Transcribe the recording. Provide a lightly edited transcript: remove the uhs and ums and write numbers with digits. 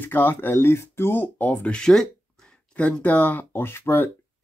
Discuss at least two of the shape, center, or spread.